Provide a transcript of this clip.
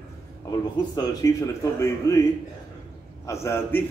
אבל בחוץ לארץ שאי אפשר לכתוב בעברי, אז זה עדיף.